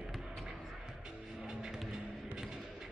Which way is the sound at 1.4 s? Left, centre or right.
Centre.